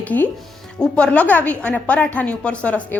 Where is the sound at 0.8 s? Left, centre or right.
Left.